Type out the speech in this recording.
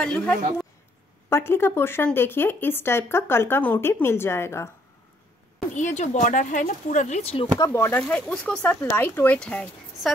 पल्लू है। पटली का पोर्शन देखिए, इस टाइप का कल का मोटिव मिल जाएगा। ये जो बॉर्डर है ना, पूरा रिच लुक का बॉर्डर है, उसको साथ लाइट वेट है। साथ।